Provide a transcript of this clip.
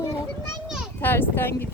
Tersten gidiyor.